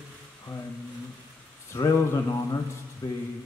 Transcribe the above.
I'm thrilled and honoured to be